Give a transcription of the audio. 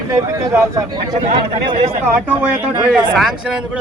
Auto పోయేటట్టు. Sanction అయింది కూడా.